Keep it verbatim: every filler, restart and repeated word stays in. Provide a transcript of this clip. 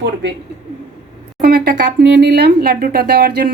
পড়বে। এরকম একটা কাপ নিয়ে নিলাম লাড্ডুটা দেওয়ার জন্য।